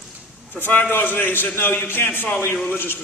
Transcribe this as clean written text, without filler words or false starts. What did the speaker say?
For $5 a day, he said, no, you can't follow your religious